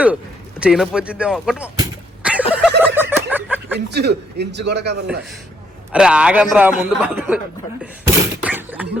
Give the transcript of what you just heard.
చేయి నొప్పి వచ్చిందేమో, కొట్టు. ఇంచు ఇంచు కూడా కదలలా. అరే ఆగండి రా ముందు.